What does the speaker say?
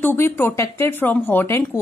To be protected from hot and cold.